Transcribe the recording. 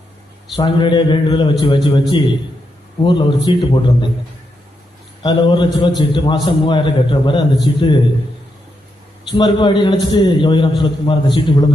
சுவாமியுடைய வேண்டுதலை வச்சு வச்சு வச்சு ஊரில் ஒரு சீட்டு போட்டிருந்தேன். அதில் 1 லட்ச ரூபா சீட்டு, மாதம் 3000 கட்டுற மாதிரி அந்த சீட்டு சும்மா இருக்கும் அப்படின்னு நினச்சிட்டு யோகிராம் சுரத்குமார் அந்த சீட்டு விழுந்து.